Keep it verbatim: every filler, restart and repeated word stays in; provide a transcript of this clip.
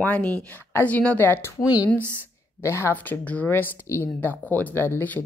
As you know, they are twins. They have to dress in the coat that literally.